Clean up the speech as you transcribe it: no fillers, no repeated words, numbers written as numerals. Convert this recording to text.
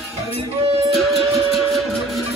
Hari.